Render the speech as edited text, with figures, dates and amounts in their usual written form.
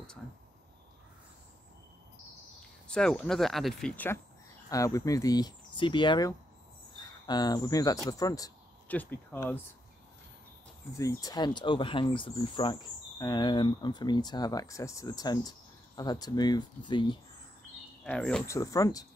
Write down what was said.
Time. So another added feature, we've moved the Ciby aerial, we've moved that to the front just because the tent overhangs the roof rack, and for me to have access to the tent I've had to move the aerial to the front.